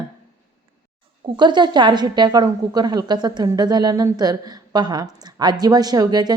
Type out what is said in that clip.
कुकरच्या 4 शिट्ट्या काढून कुकर हलकासा थंड झाल्यानंतर पहा, अजिबात शेवग्याच्या.